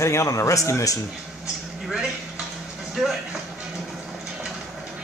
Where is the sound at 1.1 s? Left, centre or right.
Centre.